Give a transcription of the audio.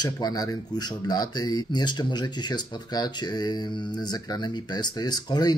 Przepła na rynku już od lat. I jeszcze możecie się spotkać z ekranem IPS. To jest kolejny